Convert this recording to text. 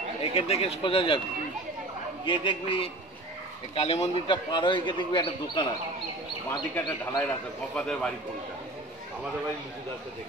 এখান থেকে সোজা যাবি, গিয়ে দেখবি কালী মন্দিরটা পার হয়ে গিয়ে দেখবি একটা দোকান আছে, বাঁদিকে একটা ঢালাই রাস্তা, গপাদের বাড়ি কোনটা, আমাদের বাড়ি লিচু গাছটা দেখবি।